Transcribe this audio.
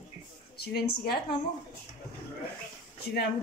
Tu veux une cigarette, maman? Tu veux un bout?